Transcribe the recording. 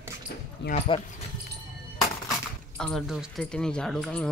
यहाँ पर। अगर दोस्तों इतनी झाड़ू कहीं।